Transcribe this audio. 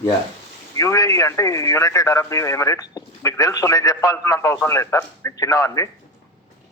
UAE అంటే United Arab Emirates, మీకు తెలుసు, నేను చెప్పాల్సినంత అవసరం లేదు సార్, నేను చిన్నవాడిని.